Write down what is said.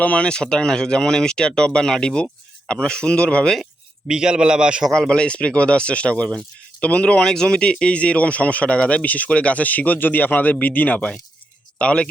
মানে ছত্রাকনাশক যেমন এমিস্টার টপ বা নাডিবো আপনারা সুন্দরভাবে বিকালবেলা বা সকালবেলা স্প্রে করে দেওয়ার চেষ্টা করবেন। তো বন্ধুরা, অনেক জমিতে এই যে এরকম সমস্যা দেখা দেয়, বিশেষ করে গাছের শিকড় যদি আপনাদের বৃদ্ধি না পায় তাহলে।